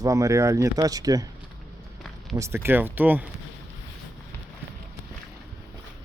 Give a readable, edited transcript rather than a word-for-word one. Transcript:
З вами реальні тачки. Ось таке авто.